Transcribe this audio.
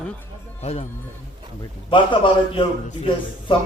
ಬರ್ತಾ ಭಾರತೀಯ.